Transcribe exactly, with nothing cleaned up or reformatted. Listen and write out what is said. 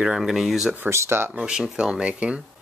I'm going to use it for stop motion filmmaking.